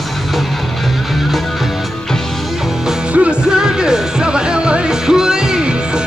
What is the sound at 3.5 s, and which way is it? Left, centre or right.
Music, centre.